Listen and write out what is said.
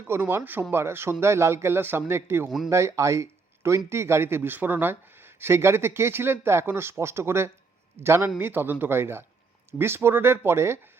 অনুমান, সোমবার সন্ধ্যায় লালকেল্লার সামনে একটি হুন্ডাই i20 গাড়িতে বিস্ফোরণ হয়। সেই গাড়িতে কে ছিলেন তা এখনও স্পষ্ট করে জানাননি তদন্তকারীরা। বিস্ফোরণের পরে